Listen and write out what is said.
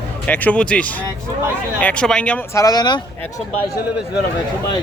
125, 100 বাইঙ্গা ছাড়া যায় না? 122 হলে বেশি ভালো, 122।